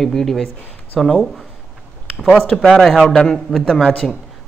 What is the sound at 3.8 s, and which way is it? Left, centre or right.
Speech, left.